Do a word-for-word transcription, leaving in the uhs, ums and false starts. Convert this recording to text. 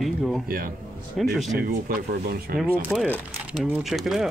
Eagle. Yeah. Interesting. Maybe, maybe we'll play it for a bonus round. Maybe we'll play it. Maybe we'll check it out.